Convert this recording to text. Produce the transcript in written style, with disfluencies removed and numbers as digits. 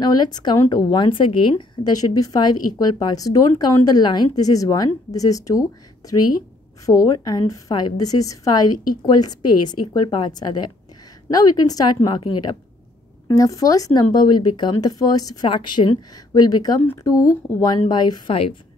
Now let's count once again. There should be 5 equal parts. So don't count the lines. This is 1, this is 2, 3, 4 and 5. This is 5 equal space, equal parts are there. Now we can start marking it up. Now first number will become, the first fraction will become 2 1 by 5.